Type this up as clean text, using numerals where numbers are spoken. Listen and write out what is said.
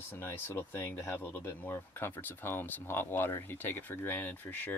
It's a nice little thing to have a little bit more comforts of home, some hot water. You take it for granted for sure.